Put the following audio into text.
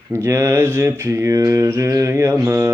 Gezip yürüyemem.